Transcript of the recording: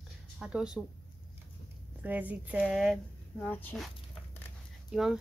A to su frezice, znači imam.